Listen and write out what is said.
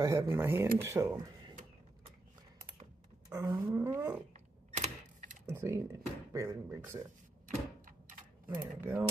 I have in my hand, so. See, it barely breaks it. There we go.